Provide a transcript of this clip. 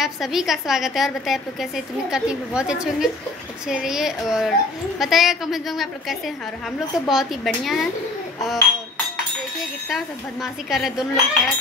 आप सभी का स्वागत है। और बताइए आप लोग कैसे हैं? उम्मीद करती हूँ बहुत अच्छे होंगे, अच्छे रहिए। और बताइएगा कमेंट बॉक्स में आप लोग कैसे हैं। और हम लोग तो बहुत ही बढ़िया हैं। और देखिए कितना सब बदमाशी कर रहे हैं दोनों लोग।